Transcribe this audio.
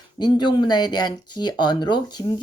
민족문화에 대한 기언으로.